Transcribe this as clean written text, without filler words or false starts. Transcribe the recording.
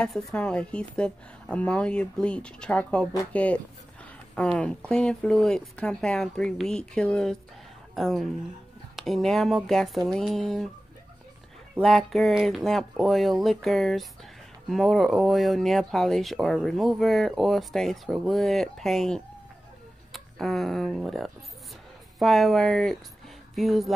Acetone, adhesive, ammonia, bleach, charcoal briquettes, cleaning fluids, compound 3 weed killers, enamel, gasoline, lacquer, lamp oil, liquors, motor oil, nail polish or remover, oil stains for wood, paint, what else? Fireworks, fuse.